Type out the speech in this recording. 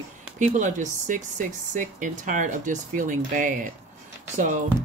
People are just sick, sick, sick and tired of just feeling bad. So.